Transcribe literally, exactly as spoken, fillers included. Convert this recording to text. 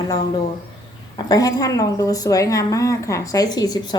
ลองดู เอาไปให้ท่านลองดูสวยงามมากค่ะ ไซส์สี่สิบสอง